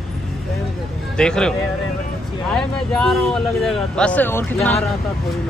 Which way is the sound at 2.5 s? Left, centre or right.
Centre.